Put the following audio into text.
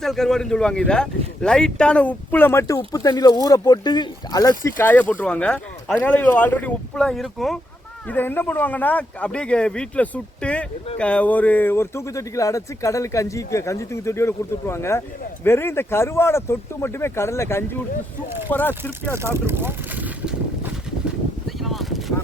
கருவாடுன்னு சொல்லுவாங்க. இதை லைட்டான உப்புல மட்டும் உப்பு தண்ணியில ஊற போட்டு அலசி காய போட்டுருவாங்க. அதனால இது ஆல்ரெடி உப்புலாம் இருக்கும். இதை என்ன பண்ணுவாங்கன்னா அப்படியே வீட்டில் சுட்டு ஒரு ஒரு தூக்கு தொட்டிக்குள்ள அடைச்சி கடலுக்கு கஞ்சி கஞ்சி தூக்கு தொட்டியோட கொடுத்துட்டுருவாங்க. வெறும் இந்த கருவாடை தொட்டு மட்டுமே கடல்ல கஞ்சி விட்டு சூப்பராக திருப்தியாக சாப்பிட்ருப்போம்.